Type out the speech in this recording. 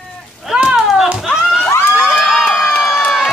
Go!